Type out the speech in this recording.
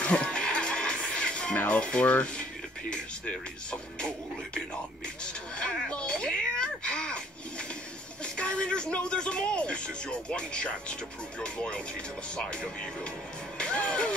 Malefor. It appears there is a mole in our midst. A mole? Here? How? The Skylanders know there's a mole! This is your one chance to prove your loyalty to the side of evil.